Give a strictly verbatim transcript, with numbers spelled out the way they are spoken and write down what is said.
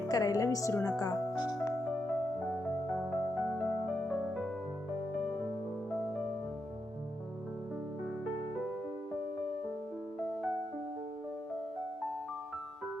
करायला विसरू नका.